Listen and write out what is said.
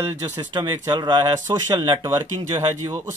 जो सिस्टम एक चल रहा है, सोशल नेटवर्किंग जो है जी वो।